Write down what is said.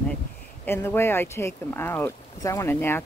And the way I take them out, because I want a natural.